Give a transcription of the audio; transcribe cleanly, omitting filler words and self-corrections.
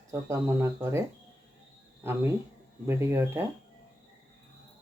কামনা করে আমি ভিডিওটা।